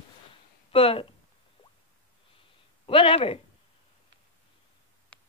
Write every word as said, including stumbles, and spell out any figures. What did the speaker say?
But whatever.